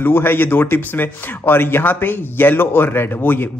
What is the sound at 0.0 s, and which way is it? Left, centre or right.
Speech, left.